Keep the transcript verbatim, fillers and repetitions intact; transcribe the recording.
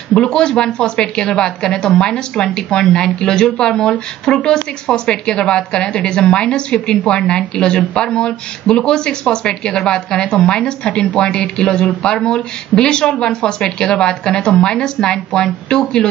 Glucose one phosphate की अगर बात करें तो minus twenty point nine kilo joule per mole. Fructose six phosphate की अगर बात करें तो it is minus fifteen point nine kilo joule per mole. Glucose six phosphate की अगर बात करें तो minus thirteen point eight kilo joule per mole. Glycerol one phosphate की अगर बात करें तो minus nine point two kilo.